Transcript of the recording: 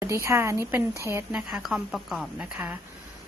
สดีค่ะ นี่เป็น test นะคะ คอมประกอบนะคะ